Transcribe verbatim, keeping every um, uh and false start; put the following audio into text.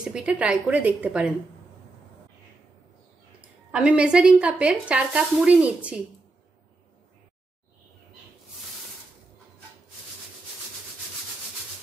রেসিপিটা ট্রাই করে দেখতে পারেন। আমি মেজারিং কাপের চার কাপ মুড়ি নিচ্ছি।